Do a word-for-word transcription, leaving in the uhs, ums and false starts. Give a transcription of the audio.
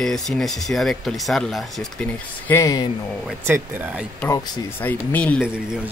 Eh, sin necesidad de actualizarla, si es que tienes gen o etcétera. Hay proxies, hay miles de videos.